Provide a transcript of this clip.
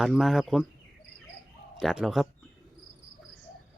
านมาครับผม จัดแล้วครับ